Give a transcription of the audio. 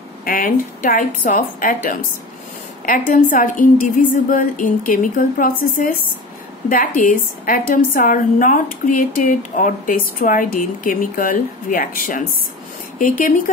And types of atoms. Atoms are indivisible in chemical processes. That is, atoms are not created or destroyed in chemical reactions. A chemical